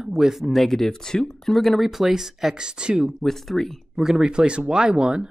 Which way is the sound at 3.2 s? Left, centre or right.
Centre.